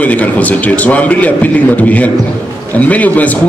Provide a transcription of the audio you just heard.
They can concentrate. So I'm really appealing that we help. And many of my schools.